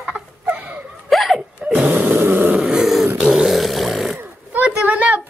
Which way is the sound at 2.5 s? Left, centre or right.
Centre.